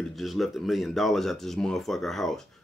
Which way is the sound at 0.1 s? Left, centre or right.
Centre.